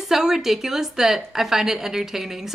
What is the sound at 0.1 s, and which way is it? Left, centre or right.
A woman's voice, centre.